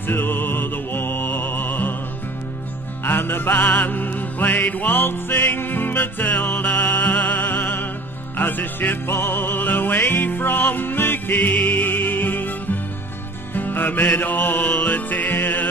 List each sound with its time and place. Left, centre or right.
0.0 s music: left
3.1 s music: left
13.6 s music: left